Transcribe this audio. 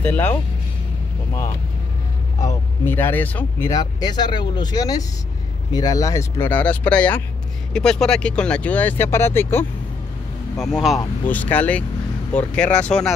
Este lado vamos a mirar eso, mirar esas revoluciones, mirar las exploradoras por allá. Y pues por aquí, con la ayuda de este aparatico, vamos a buscarle por qué razón.